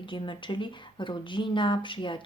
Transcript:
Widzimy, czyli rodzina, przyjaciele.